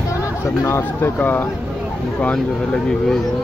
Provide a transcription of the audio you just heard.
सब नाश्ते का दुकान जो है लगी हुई है।